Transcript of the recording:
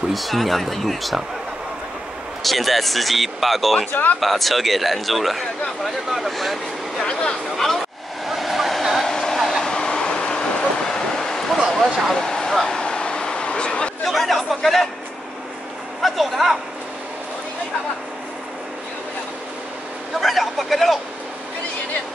回新娘的路上。现在司机罢工，把车给拦住了。要不然两不给的，他走的。要不然两不给的喽。